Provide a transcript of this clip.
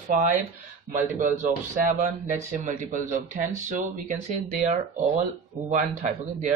5, multiples of 7, let's say multiples of 10. So we can say they are all one type. Okay, they